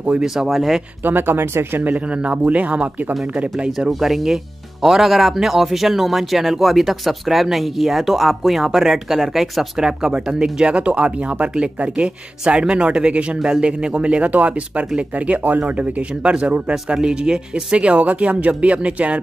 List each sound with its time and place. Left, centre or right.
0.5 s speech: centre
1.0 s speech: right
2.0 s speech: right
4.0 s speech: centre; by 19.2 s right